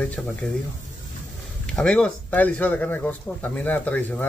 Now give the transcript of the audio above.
Hecha, ¿para qué digo? Amigos, está deliciosa la carne de Costco, también la tradicional.